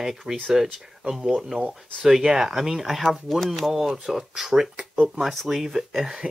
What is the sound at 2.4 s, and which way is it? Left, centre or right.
Speech, centre.